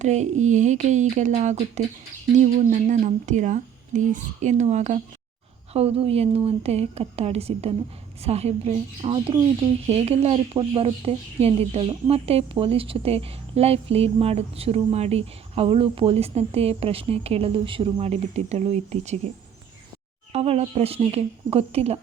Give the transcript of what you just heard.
ಹೇಗೆ ಹೀಗೆಲ್ಲ ಆಗುತ್ತೆ? ನೀವು ನನ್ನ ನಂಬ್ತೀರಾ ಪ್ಲೀಸ್ ಎನ್ನುವಾಗ ಹೌದು ಎನ್ನುವಂತೆ ಕತ್ತಾಡಿಸಿದ್ದನು. ಸಾಹೇಬ್ರೆ, ಆದರೂ ಇದು ಹೇಗೆಲ್ಲ ರಿಪೋರ್ಟ್ ಬರುತ್ತೆ ಎಂದಿದ್ದಳು. ಮತ್ತೆ ಪೊಲೀಸ್ ಜೊತೆ ಲೈಫ್ ಲೀಡ್ ಮಾಡೋದು ಶುರು ಮಾಡಿ ಅವಳು ಪೊಲೀಸ್ನಂತೆಯೇ ಪ್ರಶ್ನೆ ಕೇಳಲು ಶುರು ಮಾಡಿಬಿಟ್ಟಿದ್ದಳು ಇತ್ತೀಚೆಗೆ. ಅವಳ ಪ್ರಶ್ನೆಗೆ ಗೊತ್ತಿಲ್ಲ.